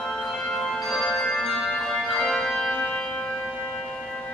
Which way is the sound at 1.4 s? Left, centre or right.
Centre.